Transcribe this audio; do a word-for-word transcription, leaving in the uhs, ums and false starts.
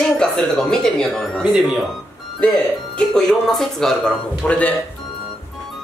進化するとこ見てみようと思います。見てみよう。で、結構いろんな説があるから、もうこれで。